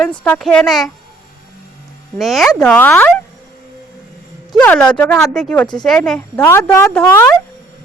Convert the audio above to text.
অরেঞ্জটা খেয়ে নে, নে ধর। কি হলো, চোখে হাত দিয়ে কি করছিস? এই নে, ধর ধর ধর।